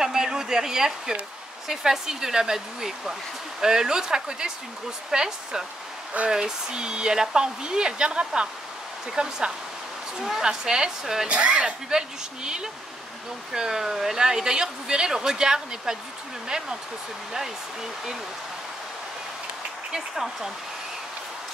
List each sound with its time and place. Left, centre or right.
0.0 s a sound: centre
1.7 s speech: centre
11.2 s speech: right
13.5 s speech: centre
19.9 s speech: centre